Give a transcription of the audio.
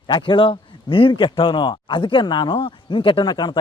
ಯಾಕೆ ಹೇಳು? ನೀನು ಕೆಟ್ಟವನು, ಅದಕ್ಕೆ ನಾನು ನೀನು ಕೆಟ್ಟವನ ಕಾಣ್ತಾ.